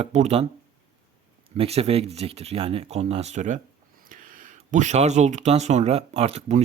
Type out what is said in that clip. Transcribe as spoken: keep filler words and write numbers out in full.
Buradan MagSafe'ye gidecektir. Yani kondansatörü. Bu şarj olduktan sonra artık bunu